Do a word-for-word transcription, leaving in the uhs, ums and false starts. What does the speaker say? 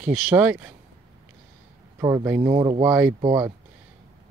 Shape. Probably been gnawed away by